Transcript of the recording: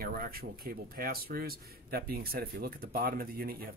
Are actual cable pass-throughs. That being said, if you look at the bottom of the unit, you have